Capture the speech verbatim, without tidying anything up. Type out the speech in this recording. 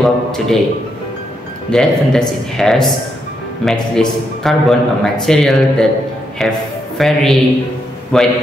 Today. The advantage it has makes this carbon a material that have very wide.